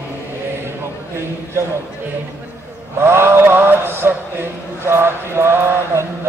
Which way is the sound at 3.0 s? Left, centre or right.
Right.